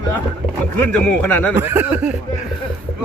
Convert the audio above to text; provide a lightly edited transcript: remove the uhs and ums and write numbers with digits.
มันขึ้นจมูกขนาดนั้นเหรอ?